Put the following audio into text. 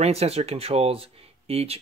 Rain sensor controls each